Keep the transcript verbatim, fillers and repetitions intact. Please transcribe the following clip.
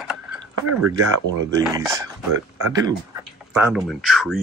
I've never got one of these, but I do find them in trees.